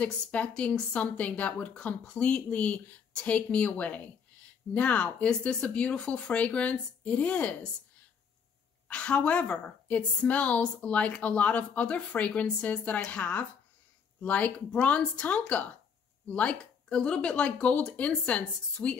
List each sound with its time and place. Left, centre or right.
0.0 s a woman's voice: centre
8.8 s a woman's voice: centre